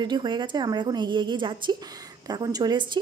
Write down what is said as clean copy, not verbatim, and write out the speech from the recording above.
Ready হয়ে গেছে, আমরা এখন এগিয়ে এগিয়ে যাচ্ছি। তো এখন চলে এসেছি।